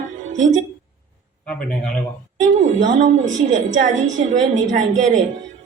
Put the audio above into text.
ယဉ်ကျေး အဲ့ဘယ်နိုင်ငံလဲကွာ။ မှုရောနှောမှုရှိတဲ့အကြာကြီးယှဉ်တွဲနေထိုင်ခဲ့တဲ့။